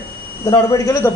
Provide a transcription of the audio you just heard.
Then automatically the